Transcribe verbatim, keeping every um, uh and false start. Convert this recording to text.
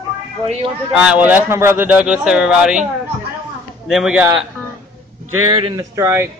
What do you want to All right, well, that's my brother Douglas, everybody. Then we got Jared in the stripe.